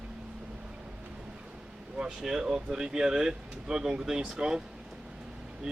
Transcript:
Właśnie od Riviery, drogą gdyńską.